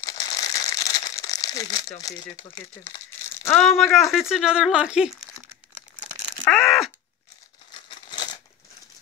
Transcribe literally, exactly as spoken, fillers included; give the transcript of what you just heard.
Please don't be a duplicate. Oh my god, it's another lucky. Ah!